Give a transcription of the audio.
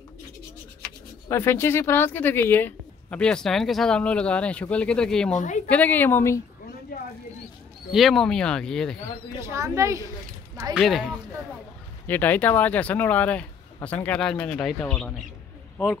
भाई फिंची सी परात किधर गई है? अभी हसनैन के साथ हम लोग लगा रहे हैं शुक्ल। किधर गई है मोमी? किधर गई है मोमी? ये मोमी आ गई, ये देखें, ये देखें, ये ढाई तवा आज हसन उड़ा रहा है। हसन कह रहा है आज मैंने ढाई तवा उड़ाना है। और।